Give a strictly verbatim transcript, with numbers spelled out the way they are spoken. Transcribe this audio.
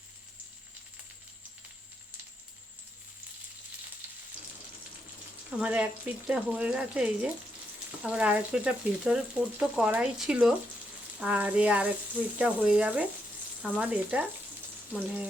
আমার এক পিঠটা হয়ে গেছে, এই যে আবার আরেক পিঠটা ভেতরে পুর তো করাই ছিল, আর এই আরেক পিঠটা হয়ে যাবে আমার। এটা মানে।